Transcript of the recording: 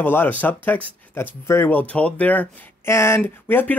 A lot of subtext that's very well told there. And we have Peter